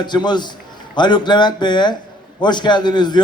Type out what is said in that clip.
Sanatçımız Haluk Levent Bey'e hoş geldiniz diyor.